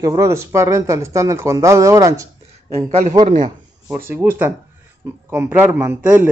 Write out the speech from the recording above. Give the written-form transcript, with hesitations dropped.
Que Brothers Spa Rental está en el condado de Orange, en California. Por si gustan comprar manteles.